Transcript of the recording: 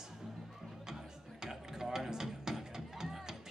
I got in the car and I was like, I'm not gonna.